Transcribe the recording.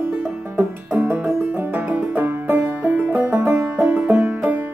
(no speech)